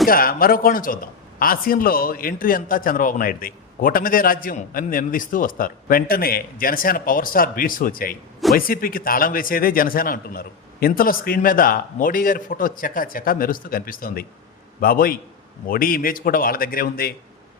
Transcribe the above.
ఇక మరో కోణం చూద్దాం. ఆ సీన్లో ఎంట్రీ అంతా చంద్రబాబు నాయుడుది. కూటమిదే రాజ్యం అని నినదిస్తూ వస్తారు. వెంటనే జనసేన power star beats వచ్చాయి. వైసీపీకి తాళం వేసేదే జనసేన అంటున్నారు. ఇంతలో స్క్రీన్ మీద మోడీ గారి ఫోటో చకా చకా మెరుస్తూ కనిపిస్తుంది. బాబోయ్, మోడీ ఇమేజ్ కూడా వాళ్ళ దగ్గరే ఉంది.